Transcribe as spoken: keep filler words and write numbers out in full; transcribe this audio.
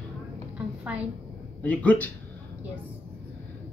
I'm fine. Are you good? Yes.